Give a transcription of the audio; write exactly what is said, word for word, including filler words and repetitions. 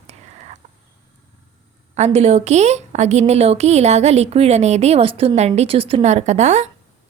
అందులోకి ఆ గిన్నెలోకి ఇలాగ లిక్విడ్ అనేది వస్తుందండి, చూస్తున్నారు కదా.